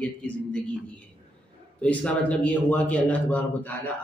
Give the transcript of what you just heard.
की ज़िंदगी दी है। तो इसका मतलब ये हुआ कि अल्लाह तबारक व तआला।